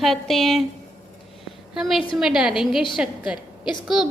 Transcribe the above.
खाते हैं। हम इसमें डालेंगे शक्कर। इसको।